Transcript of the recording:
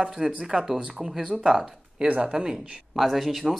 414 como resultado. Exatamente. Mas a gente não